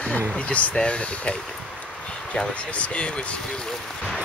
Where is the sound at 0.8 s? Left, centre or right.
Left.